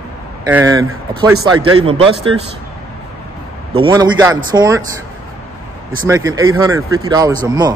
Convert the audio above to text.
And a place like Dave & Buster's, the one that we got in Torrance, it's making $850 a month.